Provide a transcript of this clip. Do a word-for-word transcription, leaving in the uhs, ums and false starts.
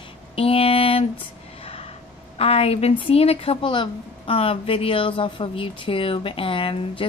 And I've been seeing a couple of uh, videos off of YouTube and just